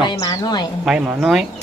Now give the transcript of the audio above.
ใบหมาน้อย ใบหมาน้อย